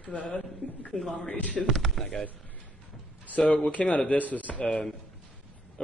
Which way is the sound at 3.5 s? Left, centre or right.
Left.